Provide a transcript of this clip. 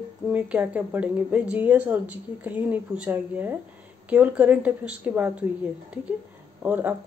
में क्या क्या पढ़ेंगे भाई, जीएस और जीके कहीं नहीं पूछा गया है, केवल करंट अफेयर्स की बात हुई है, ठीक है। और आपको।